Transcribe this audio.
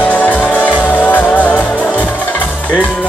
En la